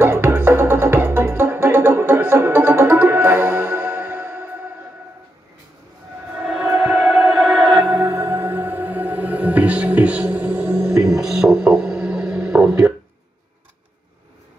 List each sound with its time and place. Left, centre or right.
0.0 s music: right
6.3 s music: centre
7.0 s music: centre
8.0 s music: right
10.9 s music: centre